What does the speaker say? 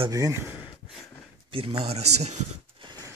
Karabük'ün bir mağarası.